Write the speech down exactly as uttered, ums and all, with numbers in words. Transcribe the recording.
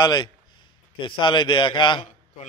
Sale, que sale de acá. Con.